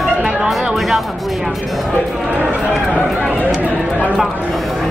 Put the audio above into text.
美国那个味道很不一样，很棒。